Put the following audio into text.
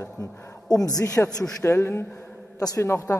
Um sicherzustellen, dass wir noch da.